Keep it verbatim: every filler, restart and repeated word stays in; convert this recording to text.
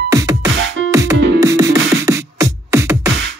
(no speech)